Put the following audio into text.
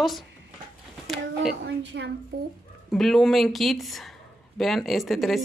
Luego un shampoo. Blumen Kids. Vean, este 3.